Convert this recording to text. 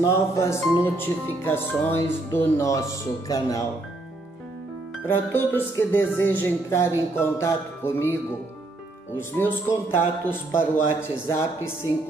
Novas notificações do nosso canal. Para todos que desejam entrar em contato comigo, os meus contatos para o WhatsApp.